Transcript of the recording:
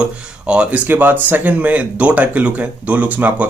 और इसके बाद सेकंड में दो टाइप के लुक है, दो लुक्स में आपको।